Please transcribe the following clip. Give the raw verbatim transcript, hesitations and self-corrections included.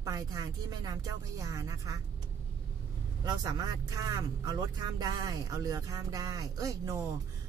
ปลายทางที่แม่น้ำเจ้าพระยานะคะ เราสามารถข้ามเอารถข้ามได้ เอาเรือข้ามได้ เอ้ย no.